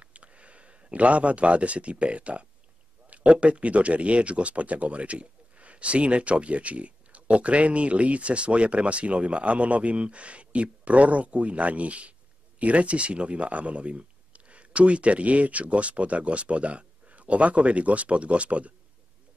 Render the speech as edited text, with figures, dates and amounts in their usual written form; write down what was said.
Glava 25. Opet mi dođe riječ Gospodnja govoreći: Sine čovječji, okreni lice svoje prema sinovima Amonovim i prorokuj na njih. I reci sinovima Amonovim: Čujte riječ Gospoda Gospoda. Ovako veli Gospod Gospod.